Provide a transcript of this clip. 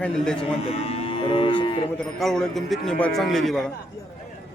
Final द्यायचं म्हणतात. तर शेतकरी मित्रांनो, कालवड एकदम तिकणी बाद चांगली आहे बघा.